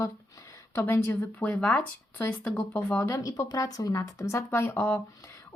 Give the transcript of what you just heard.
To będzie wypływać, co jest tego powodem i popracuj nad tym. Zadbaj o